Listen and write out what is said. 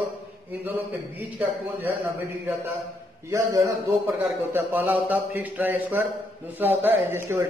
इन दोनों के बीच का कोण जो है 90 डिग्री रहता है। यह जो है ना दो प्रकार का होता है, पहला होता है fix try square, दूसरा होता है एडजस्टेबल।